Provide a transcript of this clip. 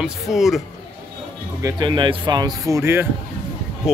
Food. You get your nice farms food here.